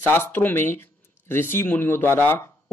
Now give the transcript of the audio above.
शास्त्रों में ऋषि मुनियों द्वारा।